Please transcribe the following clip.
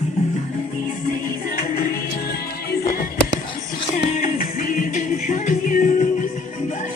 One of these days I realize that I'm so tired of feeling confused. But